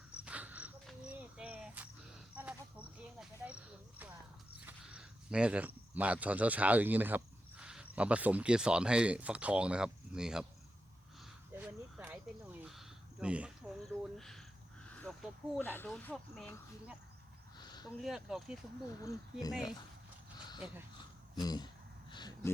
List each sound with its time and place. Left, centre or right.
0.3 s a sound: centre
4.6 s speech: centre
11.5 s cricket: centre
14.8 s speech: centre
17.6 s a sound: centre
18.0 s speech: centre
19.0 s speech: centre
21.3 s speech: centre
22.1 s a sound: centre